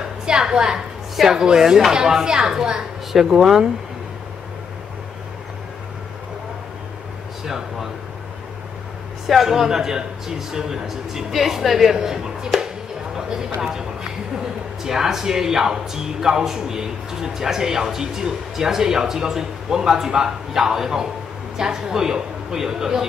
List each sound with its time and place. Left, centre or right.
0.2 s a woman's voice: centre
7.4 s speech: centre
9.3 s speech: centre